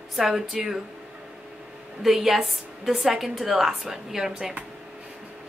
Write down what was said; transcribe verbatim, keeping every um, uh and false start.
So I would do the yes, the second to the last one. You get what I'm saying?